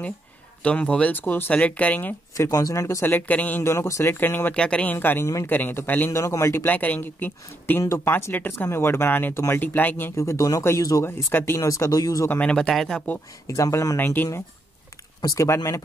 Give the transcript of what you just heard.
तो हम वोवेल्स को सेलेक्ट करेंगे, फिर कॉन्सोनेंट को सेलेक्ट करेंगे। इन दोनों को सेलेक्ट करने के बाद क्या करेंगे, इनका अरेंजमेंट करेंगे। तो पहले इन दोनों को मल्टीप्लाई करेंगे, क्योंकि 3 2 5 लेटर्स का हमें वर्ड बनाने हैं, तो मल्टीप्लाई किए क्योंकि दोनों का यूज होगा, इसका 3 और इसका 2 यूज होगा, मैंने बताया था आपको एग्जाम्पल नंबर 19 में। उसके बाद मैंने